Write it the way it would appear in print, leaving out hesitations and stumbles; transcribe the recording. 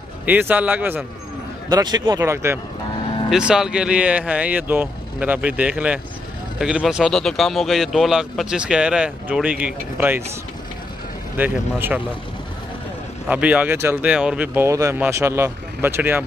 इस साल लग वैसन ज़रा छिको थोड़ा लगते हैं। इस साल के लिए हैं ये दो, मेरा भी देख लें। तकरीबन सौदा तो कम हो गया, ये 2,25,000 के आ रहा है जोड़ी की प्राइस। देखें माशाल्लाह। अभी आगे चलते हैं, और भी बहुत है माशाल्लाह बछड़ियाँ।